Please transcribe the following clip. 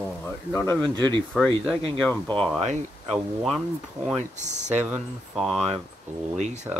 Not even duty free. They can go and buy a 1.75 litre.